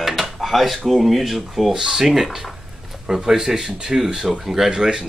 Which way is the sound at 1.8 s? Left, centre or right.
Centre.